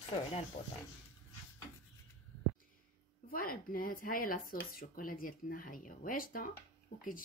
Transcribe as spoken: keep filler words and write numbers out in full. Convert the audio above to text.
على البوطه. Voilà البنات، هاي la sauce chocolat ديالتنا هاهي واجدة وكتجي.